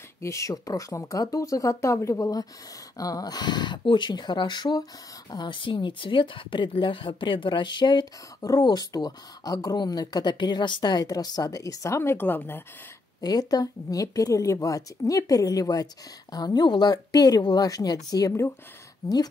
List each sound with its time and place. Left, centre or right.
0.2 s speech: left
5.3 s speech: left
13.2 s speech: left